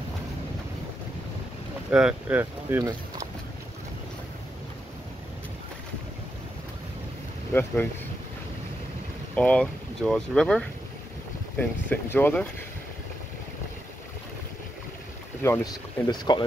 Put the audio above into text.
Yeah, evening. Yes, guys. All George River in St. Joseph. If you're in the Scotland.